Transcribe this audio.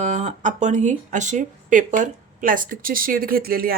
आपण ही अशी पेपर प्लास्टिकची शीट घेतलेली.